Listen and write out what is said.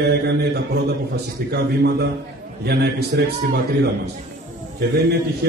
Έκανε τα πρώτα αποφασιστικά βήματα για να επιστρέψει στην πατρίδα μας. Και δεν είναι τυχαίο.